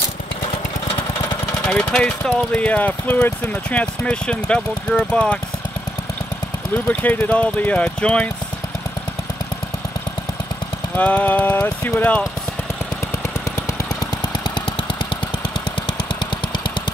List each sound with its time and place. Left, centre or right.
1.7 s speech: centre
6.9 s speech: left
11.0 s speech: centre